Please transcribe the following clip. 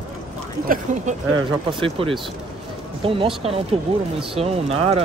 Então, eu já passei por isso. Então o nosso canal Toguro, Mansão, Nara,